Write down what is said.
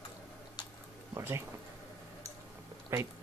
Where is he? Right.